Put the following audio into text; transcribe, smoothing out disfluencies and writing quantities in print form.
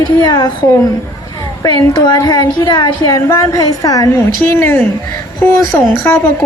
ทยาคม เป็นตัวแทนธิดาเทียนบ้านไพศาลหมู่ที่1ผู้ส่งเข้าประกวด